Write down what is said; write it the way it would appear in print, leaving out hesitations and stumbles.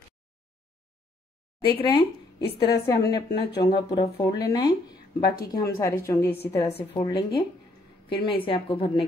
देख रहे हैं इस तरह से हमने अपना चोंगा पूरा फोड़ लेना है। बाकी के हम सारे चोंगे इसी तरह से फोड़ लेंगे। फिर मैं इसे आपको भरने।